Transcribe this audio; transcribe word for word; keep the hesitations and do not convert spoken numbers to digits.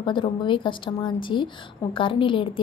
பார்த்து ரொம்பவே கஷ்டமாக இருந்துச்சு. அவங்க கரண்டியில் எடுத்து.